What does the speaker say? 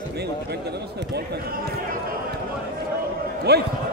नहीं, डिपेंड करता है ना उसका बॉल कहाँ।